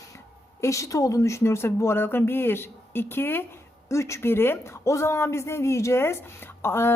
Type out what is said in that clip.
Eşit olduğunu düşünüyoruz tabii bu aralıkların. 1, 2, 3 birim. O zaman biz ne diyeceğiz?